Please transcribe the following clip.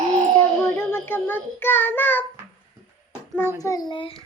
നാഫല്ലേ?